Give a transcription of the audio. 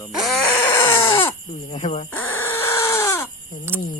ดูยังไงวะ เห็นมี